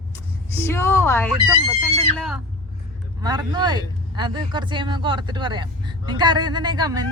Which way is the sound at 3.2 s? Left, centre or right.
Centre.